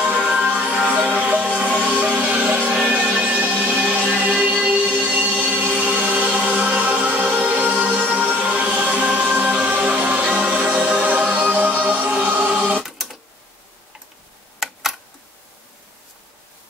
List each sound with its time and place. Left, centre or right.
0.2 s music: centre
12.8 s tick-tock: centre
14.6 s a sound: centre